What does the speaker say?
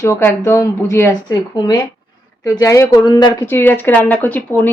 চোখ একদম বুজে আসছে ঘুমে। তো যাই হোক, অরুণদার খিচুড়ি আজকে রান্না করছি।